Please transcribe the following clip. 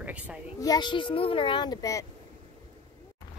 Exciting. Yeah, she's moving around a bit.